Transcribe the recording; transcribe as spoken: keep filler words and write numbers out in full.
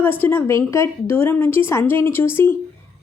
వస్తున్న వెంకట్ దూరం నుంచి సంజయ్ని చూసి.